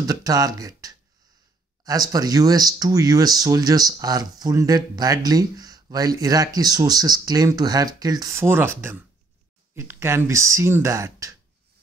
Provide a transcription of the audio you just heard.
The target. As per US, 2 US soldiers are wounded badly, while Iraqi sources claim to have killed 4 of them. It can be seen that.